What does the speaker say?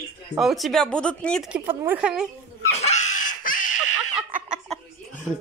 А у тебя будут нитки под мыхами?